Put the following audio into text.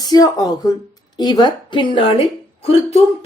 ஆகும். இவர் பின்னாளில் குருத்தூம்.